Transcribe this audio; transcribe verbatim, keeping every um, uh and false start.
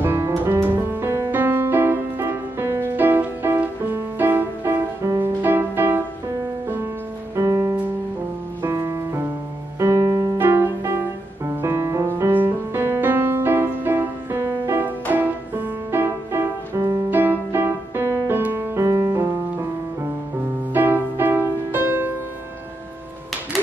(no speech)